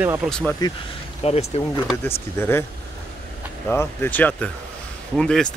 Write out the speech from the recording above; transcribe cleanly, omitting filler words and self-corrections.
Aproximativ care este unghiul de deschidere. Da? Deci iată, unde este.